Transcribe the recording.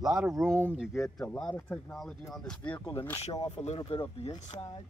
A lot of room. You get a lot of technology on this vehicle. Let me show off a little bit of the inside.